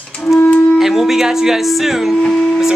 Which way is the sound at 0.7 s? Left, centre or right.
Centre.